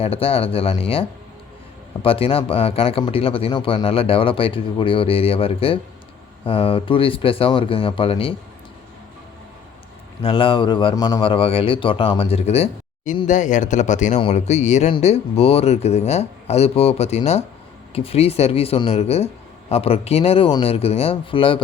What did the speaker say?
இடத்த அடைஞ்சிடலாம். நீங்கள் பார்த்தீங்கன்னா கணக்கம்பட்டிலாம் பார்த்தீங்கன்னா இப்போ நல்லா டெவலப் ஆகிட்டு இருக்கக்கூடிய ஒரு ஏரியாவாக இருக்குது. டூரிஸ்ட் ப்ளேஸாகவும் இருக்குதுங்க பழனி. நல்லா ஒரு வருமானம் வர வகையிலையும் தோட்டம் அமைஞ்சிருக்குது. இந்த இடத்துல பார்த்தீங்கன்னா உங்களுக்கு 2 போர் இருக்குதுங்க. அது போக பார்த்தீங்கன்னா ஃப்ரீ சர்வீஸ் ஒன்று இருக்குது. அப்புறம் கிணறு ஒன்று இருக்குதுங்க. ஃபுல்லாகவே.